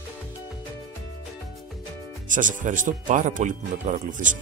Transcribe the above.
Σας ευχαριστώ πάρα πολύ που με παρακολουθήσατε.